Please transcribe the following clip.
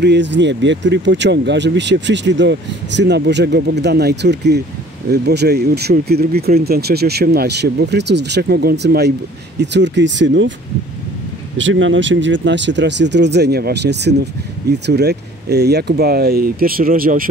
Jest w niebie, który pociąga, żebyście przyszli do Syna Bożego Bogdana i Córki Bożej Urszulki, 2 Koryntian 6:18, bo Chrystus Wszechmogący ma i córki, i synów. Rzymian 8:19, teraz jest rodzenie właśnie synów i córek. Jakuba pierwszy rozdział.